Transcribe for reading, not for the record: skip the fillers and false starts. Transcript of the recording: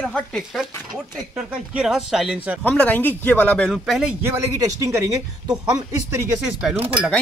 रहा ट्रैक्टर और ट्रैक्टर का ये रहा साइलेंसर। हम लगाएंगे ये वाला बैलून, पहले ये वाले की टेस्टिंग करेंगे। तो हम इस तरीके से इस बैलून को लगाएंगे।